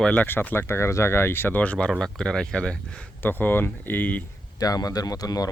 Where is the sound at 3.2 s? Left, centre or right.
Left.